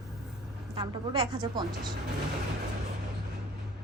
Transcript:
দামটা পড়বে 1050।